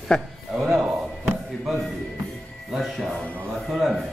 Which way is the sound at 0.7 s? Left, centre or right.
Centre.